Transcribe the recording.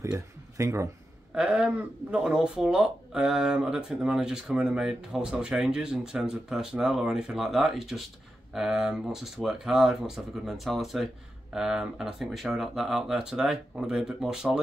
Put your finger on? Not an awful lot. I don't think the manager's come in and made wholesale changes in terms of personnel or anything like that. He's just wants us to work hard, wants to have a good mentality, and I think we showed that out there today. Want to be a bit more solid.